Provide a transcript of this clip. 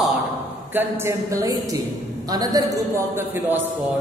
Contemplative, another group of the philosophers.